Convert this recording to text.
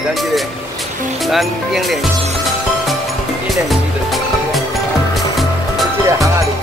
咱这个，咱永联寺，永联寺就是这个巷仔。